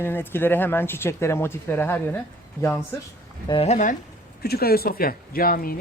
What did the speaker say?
Etkileri hemen çiçeklere, motiflere, her yöne yansır. Hemen Küçük Ayasofya Camii'nin.